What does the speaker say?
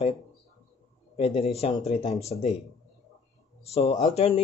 Pwede rin siyang 3 times a day. So, alternate.